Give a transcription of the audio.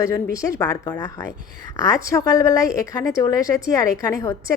প্রয়োজন বিশেষ বার করা হয়। আজ সকালবেলায় এখানে চলে এসেছি, আর এখানে হচ্ছে।